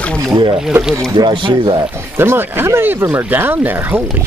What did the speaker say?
Yeah, I see that. How many of them are down there? Holy.